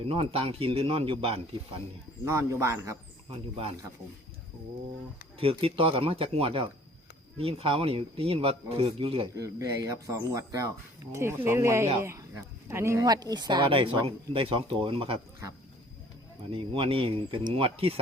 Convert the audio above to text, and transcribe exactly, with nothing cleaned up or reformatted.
นอนต่างถิ่นหรือนอนอยู่บ้านที่ฝันนี่ นอนอยู่บ้านครับ นอนอยู่บ้าน ครับผม โอ้ถือกติดต่อกันมาจากงวดแล้วได้ยินข่าวว่านี่ได้ยินว่าถือกอยู่เรื่อย เรื่อยครับสองงวดแล้ว โอ้ ถือ สองงวดแล้ว เรื่อย ครับ ๆอันนี้งวดอีสาน แต่ว่าได้สองได้สองตัวแมันบ่ครับ ครับ วันนี้งวดนี้เป็นงวดที่